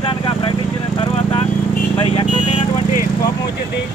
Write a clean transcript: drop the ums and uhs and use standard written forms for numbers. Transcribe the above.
ప్రకటించిన తర్వాత మరి ఎక్కడ లేనటువంటి కోపం వచ్చింది.